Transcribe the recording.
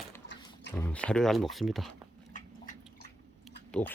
사료 잘 먹습니다.